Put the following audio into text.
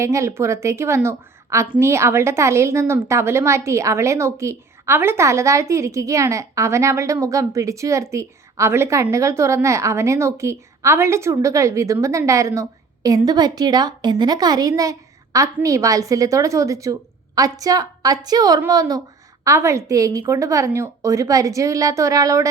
തേങ്ങൽ പുറത്തേക്ക് വന്നു. അഗ്നി അവളുടെ തലയിൽ നിന്നും ടവല് മാറ്റി അവളെ നോക്കി. അവൾ തല താഴ്ത്തി ഇരിക്കുകയാണ്. അവൻ അവളുടെ മുഖം പിടിച്ചുയർത്തി. അവൾ കണ്ണുകൾ തുറന്ന് അവനെ നോക്കി. അവളുടെ ചുണ്ടുകൾ വിതുമ്പുന്നുണ്ടായിരുന്നു. എന്തു പറ്റിയിടാ? എന്തിനാ കരയുന്നേ? അഗ്നി വാത്സല്യത്തോടെ ചോദിച്ചു. അച്ഛ, അച്ഛ ഓർമ്മ വന്നു, അവൾ തേങ്ങിക്കൊണ്ട് പറഞ്ഞു. ഒരു പരിചയമില്ലാത്ത ഒരാളോട്.